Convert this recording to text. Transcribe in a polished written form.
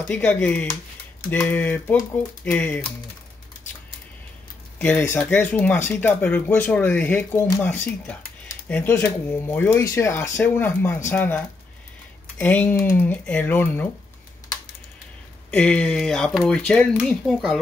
Patica de puerco que le saqué sus masitas, pero el hueso le dejé con masita. Entonces, como yo hice hacer unas manzanas en el horno, aproveché el mismo calor.